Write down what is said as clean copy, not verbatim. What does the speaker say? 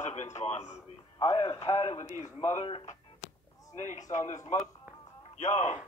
A Vince Vaughn movie. I have had it with these mother snakes on this mother. Yo.